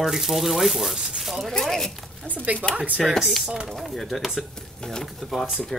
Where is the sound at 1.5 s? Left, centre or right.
Centre.